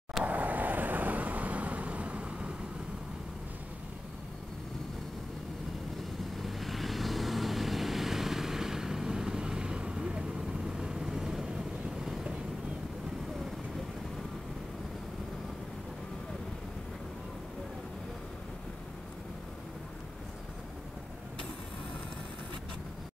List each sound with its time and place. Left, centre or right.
0.2 s vehicle: right
6.3 s vehicle: centre